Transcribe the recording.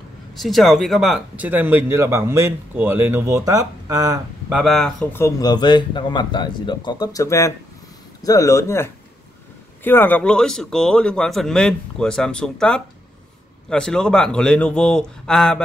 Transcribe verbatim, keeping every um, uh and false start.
Xin chào quý vị các bạn, trên tay mình đây là bảng main của Lenovo Tab A ba ba không không G V đang có mặt tại di động cao cấp chấm vn. Rất là lớn như này. Khi mà gặp lỗi sự cố liên quan phần main của Samsung Tab, à, xin lỗi các bạn, của Lenovo A ba.